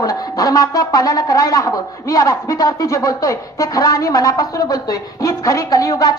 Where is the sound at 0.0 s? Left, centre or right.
Left.